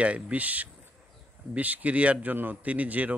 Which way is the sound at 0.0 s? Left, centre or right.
Right.